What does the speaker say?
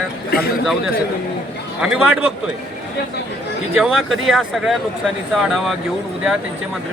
खालनं जाऊ द्या सगळं. आम्ही वाट बघतोय की जेव्हा कधी या सगळ्या नुकसानीचा आढावा घेऊन उद्या त्यांचे मंत्री.